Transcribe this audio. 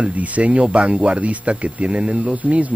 El diseño vanguardista que tienen en los mismos.